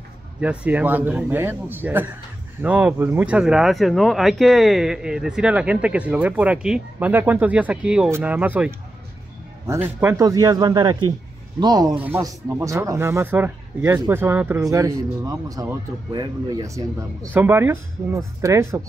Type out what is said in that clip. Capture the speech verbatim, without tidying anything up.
Ya cien, Cuando ¿verdad? Ya- menos. Ya- No, pues muchas gracias, ¿no? Hay que eh, decir a la gente que si lo ve por aquí, ¿va a andar cuántos días aquí o nada más hoy? ¿Mande? ¿Cuántos días va a andar aquí? No, nomás, nomás ahora. No, Nada más ahora. Y ya después se van a otros lugares. Sí, nos vamos a otro pueblo y así andamos. ¿Son varios? ¿Unos tres o